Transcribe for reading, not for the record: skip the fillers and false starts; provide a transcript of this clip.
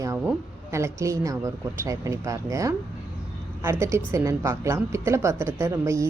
நல்லா க்ளீனாகவும் இருக்கும். ட்ரை பண்ணி பாருங்கள். அடுத்த டிப்ஸ் என்னென்னு பார்க்கலாம். பித்தளை பாத்திரத்தை ரொம்ப